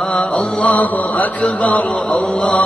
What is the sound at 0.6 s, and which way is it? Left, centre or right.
Mantra, left.